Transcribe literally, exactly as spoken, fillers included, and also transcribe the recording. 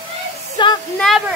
Some never.